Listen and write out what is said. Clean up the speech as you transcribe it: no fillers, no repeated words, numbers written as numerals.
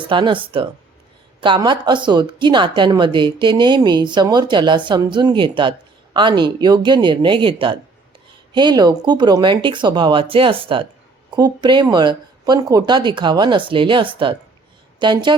स्थान असतं. कामात असोत की नात्यांमध्ये ते नेहमी समोरच्याला समजून घेतात आणि योग्य निर्णय घेतात. हे लोक खूप रोमॅन्टिक स्वभावाचे असतात. खूप प्रेमळ पण खोटा दिखावा नसलेले असतात. त्यांच्या.